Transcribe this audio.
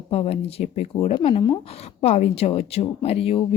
గొప్పవని చెప్పి కూడా మనము భావించవచ్చు. మరియు.